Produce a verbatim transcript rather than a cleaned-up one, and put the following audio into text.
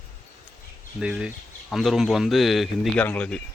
இந்த இது அந்த ரூம் வந்து ஹிந்திக்காரங்களுக்கு.